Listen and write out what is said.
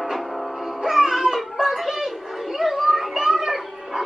Hey, Monkey, you want dinner?